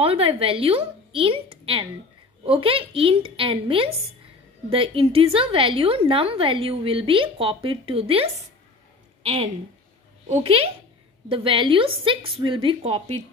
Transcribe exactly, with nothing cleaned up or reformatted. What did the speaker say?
Call by value int n. Okay, int n means the integer value num value will be copied to this n. Okay, the value six will be copied.